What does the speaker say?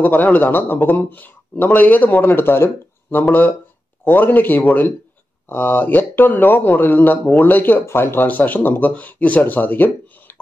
നമുക്ക് പറയാനുള്ളതാണ്, നമ്മൾ ഏത് മോഡൽ എടുത്താലും നമ്മൾ കോർഗിന്റെ കീബോർഡിൽ ഏറ്റവും ലോ മോഡലിൽ നിന്ന് മുകളിലേക്ക് ഫയൽ ട്രാൻസാക്ഷൻ നമുക്ക് ഈസിയായിട്ട് സാധിക്കും.